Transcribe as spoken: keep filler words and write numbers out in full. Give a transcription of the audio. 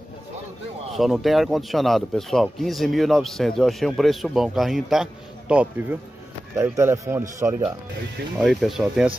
Só não tem ar-condicionado, pessoal. quinze mil e novecentos. Eu achei um preço bom. O carrinho tá top, viu? Tá aí o telefone, só ligar. Aí, pessoal, tem essa.